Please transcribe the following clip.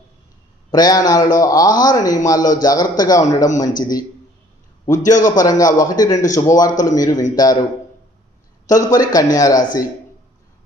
ప్రయాణాలలో, ఆహార నియమాల్లో జాగ్రత్తగా ఉండడం మంచిది. ఉద్యోగపరంగా 1-2 శుభవార్తలు మీరు వింటారు. తదుపరి కన్యారాశి.